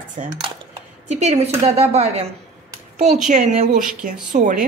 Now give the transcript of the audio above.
Теперь мы сюда добавим пол чайной ложки соли.